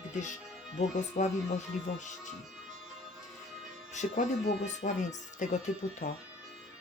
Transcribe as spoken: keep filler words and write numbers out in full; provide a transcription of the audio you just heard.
Gdyż błogosławi możliwości. Przykłady błogosławieństw tego typu to: